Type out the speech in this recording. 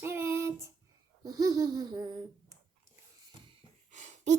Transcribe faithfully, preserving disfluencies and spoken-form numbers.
Evet.